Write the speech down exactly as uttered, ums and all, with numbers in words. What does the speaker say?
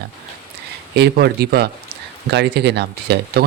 এরপর দীপা গাড়ি থেকে নামতে যায়, তখন।